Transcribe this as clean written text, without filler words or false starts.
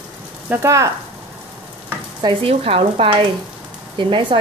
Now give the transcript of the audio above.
แล้วก็ ใส่ซีอิ๊วขาวลงไป เห็นไหมซอย